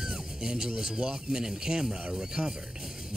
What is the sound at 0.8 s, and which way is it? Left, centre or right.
A man's voice, right.